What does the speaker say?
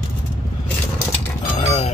All right.